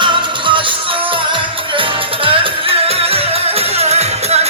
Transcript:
Kaçtı. Erkekten.